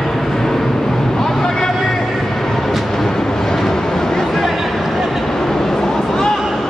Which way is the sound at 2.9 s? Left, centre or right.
Centre.